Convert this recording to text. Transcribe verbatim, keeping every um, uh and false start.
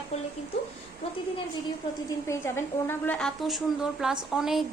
করলে কিন্তু প্রতিদিনের ভিডিও প্রতিদিন পেয়ে যাবেন। ওড়নাগুলো এত সুন্দর, প্লাস অনেক।